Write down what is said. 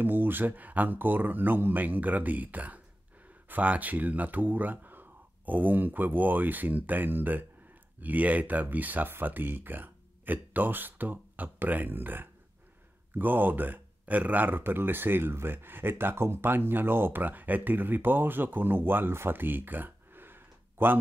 Muse ancor non men gradita. Facil natura, ovunque vuoi s'intende, lieta vi s'affatica e tosto apprende. Gode errar per le selve, et accompagna l'opra et il riposo con ugual fatica.